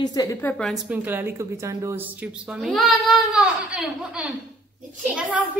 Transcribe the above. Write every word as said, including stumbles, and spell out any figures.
Please take the pepper and sprinkle a little bit on those strips for me. No, no, no. Mm-mm, mm-mm. The chips.